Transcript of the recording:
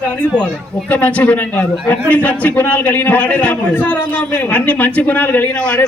పోవాలి. ఒక్క మంచి గుణం కాదు, అన్ని మంచి గుణాలు కలిగిన వాడే రాముడు. సార్ అన్నాం మేము. అన్ని మంచి గుణాలు కలిగిన వాడే.